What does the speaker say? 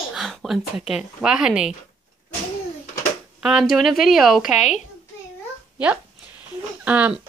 One second. What, honey? I'm doing a video, okay? Yep.